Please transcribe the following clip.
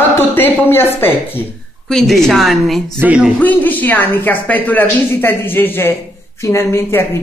Quanto tempo mi aspetti? 15 Dilli, anni. Sono dilli. 15 anni che aspetto la visita di Gegè. Finalmente è arrivata.